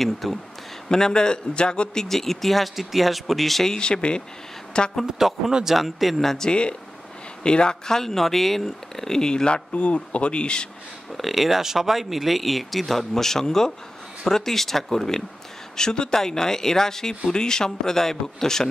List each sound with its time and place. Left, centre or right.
0.0 s speech: centre
0.8 s speech: centre
2.0 s speech: centre
3.7 s speech: left
5.5 s speech: centre
5.8 s speech: centre
7.4 s speech: left
9.8 s speech: left
11.1 s speech: centre